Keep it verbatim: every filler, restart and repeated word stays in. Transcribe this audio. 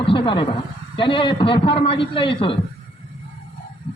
पक्षकार आहे बघा, त्याने फेरफार मागितलं इथं.